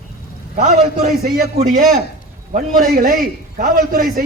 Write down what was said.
காவல்துறை செய்யக்கூடிய வன்முறைகளை, காவல்துறை.